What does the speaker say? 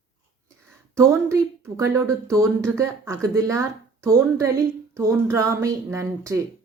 தோன்றிப் புகழொடு தோன்றுக அஃதிலார் தோன்றலில் தோன்றாமை நன்று.